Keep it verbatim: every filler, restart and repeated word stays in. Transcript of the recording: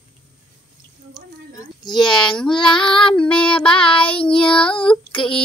Vàng lá me bay nhớ kỹ.